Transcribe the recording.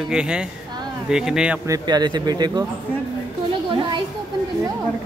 चुके हैं देखने अपने प्यारे से बेटे को। खोलो खोलो, आईज तो ओपन कर लो।